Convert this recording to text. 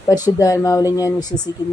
പരിശുദ്ധാത്മാവിലും ഞാൻ വിശ്വസിക്കുന്നു.